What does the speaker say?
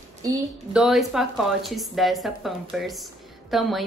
E dois pacotes dessa Pampers tamanho.